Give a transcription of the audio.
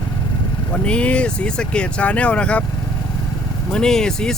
วันนี้ศรีสะเกษ Channel นะครับ มื้อนี้ศรี